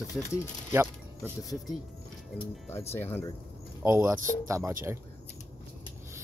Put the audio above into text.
To 50? Yep. We're up to 50, and I'd say 100. Oh, that's that much, eh?